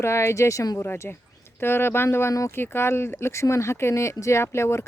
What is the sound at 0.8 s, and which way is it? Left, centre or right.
Speech, left.